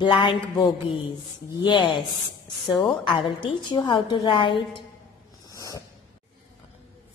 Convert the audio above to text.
Blank bogies. Yes. So I will teach you how to write.